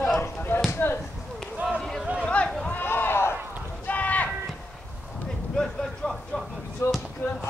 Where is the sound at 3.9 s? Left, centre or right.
Left.